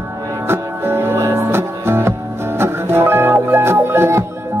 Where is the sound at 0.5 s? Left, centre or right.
Right.